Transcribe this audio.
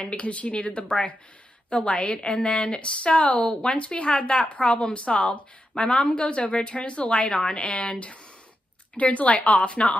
Because she needed the light. And then, so once we had that problem solved, my mom goes over, turns the light on and turns the light off, not